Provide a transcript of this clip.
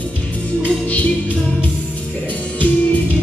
Мальчика красивее.